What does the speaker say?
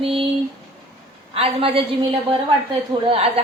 मी आज माझ्या जिमीला बरं वाटतंय थोडं. आज.